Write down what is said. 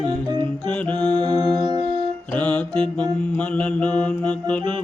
శంకరా. రాతి బొమ్మలలో.